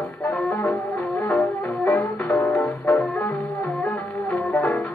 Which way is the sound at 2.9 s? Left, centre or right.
Centre.